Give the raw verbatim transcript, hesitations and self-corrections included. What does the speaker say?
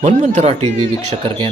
ಮನ್ವಂತರ TV ವೀಕ್ಷಕರಿಗೆ.